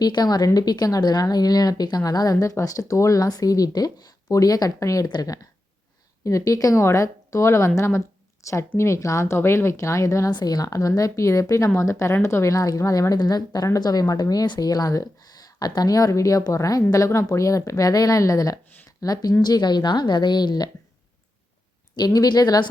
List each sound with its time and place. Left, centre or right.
0.0 s a woman's voice: left
5.0 s speech: left
6.2 s speech: left
9.4 s speech: left
10.3 s a woman's voice: left
19.4 s a woman's voice: left
21.9 s speech: left